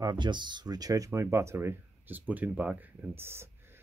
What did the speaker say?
I've just recharged my battery, just put it back, and